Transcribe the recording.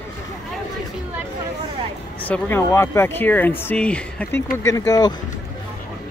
So we're gonna walk back here and see. I think we're gonna go.